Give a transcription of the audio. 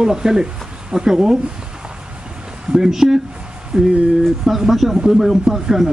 החלק הקרוב. בהמשך, מה שאנחנו קוראים היום פארק קנדה.